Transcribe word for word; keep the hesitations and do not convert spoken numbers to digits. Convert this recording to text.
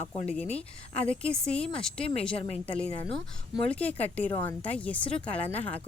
ಹಾಕ್ಕೊಂಡಿದ್ದೀನಿ. ಅದಕ್ಕೆ ಸೇಮ್ ಅಷ್ಟೇ ಮೆಷರ್ಮೆಂಟಲ್ಲಿ ನಾನು ಮೊಳಕೆ ಕಟ್ಟಿರೋ ಅಂಥ ಹೆಸರು ಕಾಳನ್ನು ಹಾಕೋ.